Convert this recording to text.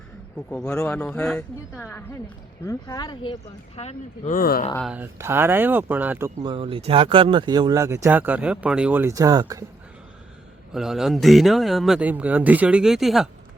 ભૂકો ભરવાનો હે. હમ? ઠાર હે પણ ઠાર નથી. હા, આ ઠાર આવ્યો પણ આ ટૂંકમાં ઓલી ઝાકર નથી એવું લાગે. ઝાકર હે પણ એ ઓલી ઝાંખ હે. ઓલા ઓલા અંધી ન હોય, અમે તો એમ કે અંધી ચડી ગઈ હતી. હા.